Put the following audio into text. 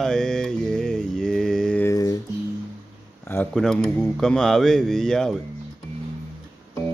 Yeye. Hakuna Mungu kama wewe Yawe.